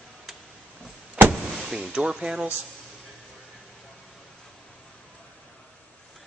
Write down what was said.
Clean door panels.